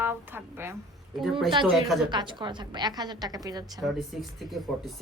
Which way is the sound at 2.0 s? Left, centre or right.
Centre.